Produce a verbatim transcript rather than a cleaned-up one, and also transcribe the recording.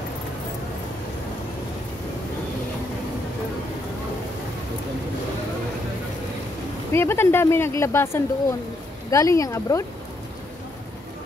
Kuya, ba't ang dami naglabasan doon? Galing yung abroad?